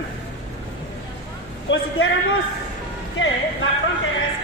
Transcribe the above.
Consideramos que la frontera es